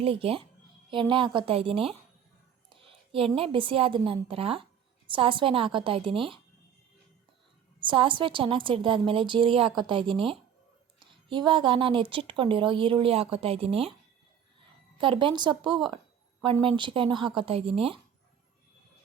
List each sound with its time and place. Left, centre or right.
0.0 s a woman's voice: right
7.8 s a woman's voice: right
14.9 s a woman's voice: right